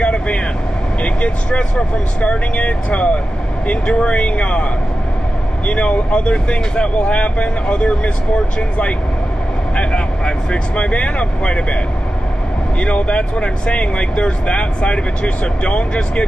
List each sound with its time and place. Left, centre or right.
0.0 s vehicle: left
1.0 s speech: left
5.7 s speech: left
12.8 s speech: left